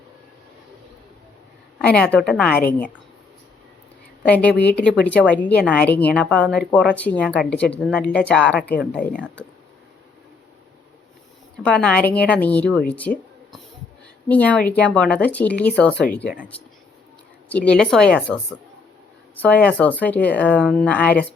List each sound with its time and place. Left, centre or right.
1.8 s speech: centre
4.2 s speech: centre
11.6 s speech: centre
13.0 s a sound: centre
14.3 s speech: centre
17.5 s speech: centre
19.4 s speech: centre